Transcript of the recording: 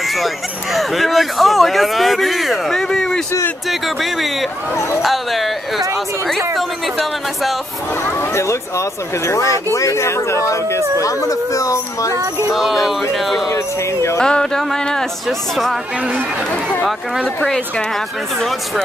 Like, they were like, oh, I guess maybe we should take our baby out of there. It was awesome. Are you filming me filming myself? It looks awesome because you're Wait, everyone. Focus, I'm gonna film my. Oh no. If we can get a chain going. Oh, don't mind us. Just walking where the parade's gonna happen.